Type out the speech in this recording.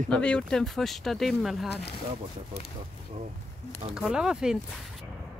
Nu har vi gjort den första dymmel här. Där borta första. Ja. Kolla vad fint.